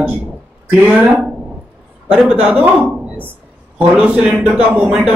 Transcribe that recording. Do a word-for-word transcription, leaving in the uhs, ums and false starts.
जी, clear है? अरे बता दो। हॉलो सिलेंडर का मोमेंट।